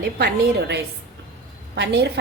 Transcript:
Paneer rice, paneer.